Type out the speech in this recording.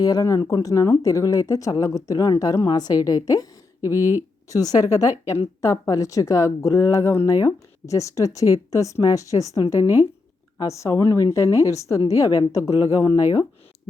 చేయాలని అనుకుంటున్నాను. తెలుగులో అయితే చల్లగుత్తులు అంటారు మా సైడ్ అయితే. ఇవి చూసారు కదా ఎంత పలుచుగా గుల్లగా ఉన్నాయో. జస్ట్ చేతితో స్మాష్ చేస్తుంటేనే ఆ సౌండ్ వింటేనే తెలుస్తుంది అవి ఎంత గుల్లగా ఉన్నాయో.